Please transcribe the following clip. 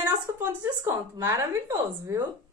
Nosso cupom de desconto, maravilhoso, viu?